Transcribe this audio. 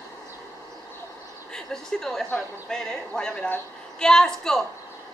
No sé si te lo voy a saber romper, ¿eh? Buah, ya verás. ¡Qué asco!